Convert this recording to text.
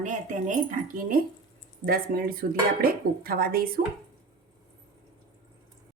અને તેને ઢાંકીને 10 મિનિટ સુધી આપણે કૂક થવા દઈશું.